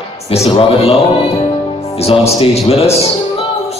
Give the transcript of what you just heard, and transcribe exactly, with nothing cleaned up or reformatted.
Mister Robert Lowe is on stage with us.